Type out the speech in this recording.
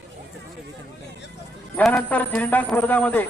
यानंतर झेंडा स्पर्धामध्ये.